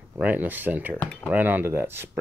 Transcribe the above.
Right in the center, right onto that spring.